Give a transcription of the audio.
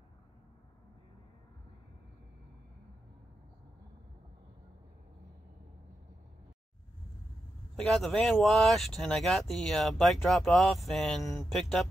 I got the van washed and I got the bike dropped off and picked up.